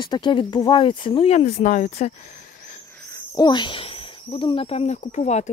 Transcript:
Таке відбувається, ну я не знаю, це... Ой, будемо, напевне, купувати.